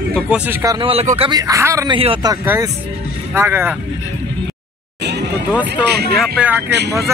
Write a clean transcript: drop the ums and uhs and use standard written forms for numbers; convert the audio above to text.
तो कोशिश करने वाले को कभी हार नहीं होता गाइस। आ गया। तो दोस्तों यहाँ पे आके मजा।